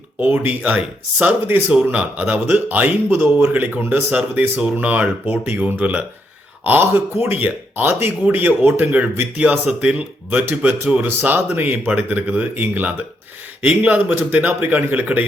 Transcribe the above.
ODI சர்வதேச ஒரு நாள், அதாவது 50 ஓவர்களை கொண்ட சர்வதேச ஒரு நாள் போட்டி ஒன்றில் ஆகக்கூடிய அதிகூடிய ஓட்டங்கள் வித்தியாசத்தில் வெற்றி பெற்று ஒரு சாதனையை படைத்திருக்குது இங்கிலாந்து. இங்கிலாந்து மற்றும் தென்னாப்பிரிக்கா அணிகளுக்கு இடையில்.